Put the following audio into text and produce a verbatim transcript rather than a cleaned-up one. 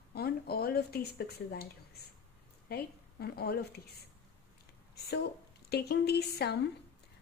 on all of these pixel values, right? On all of these. So taking the sum